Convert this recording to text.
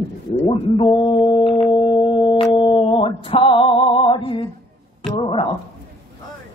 온도 잘 있더라.